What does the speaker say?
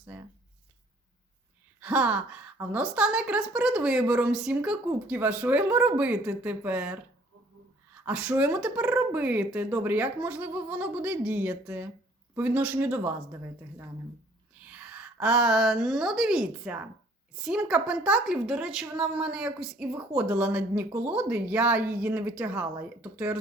Все. Ха, а воно стане якраз перед вибором. Сімка кубків. А що йому робити тепер? А що йому тепер робити? Добре, як, можливо, воно буде діяти? По відношенню до вас давайте глянемо. А, ну, дивіться. Сімка пентаклів, до речі, вона в мене якось і виходила на дні колоди, я її не витягала. Тобто я